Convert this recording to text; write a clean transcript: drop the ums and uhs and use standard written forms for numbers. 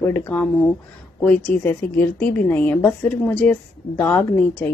काम हो, कोई चीज़ ऐसी गिरती भी नहीं है, बस सिर्फ मुझे दाग नहीं चाहिए।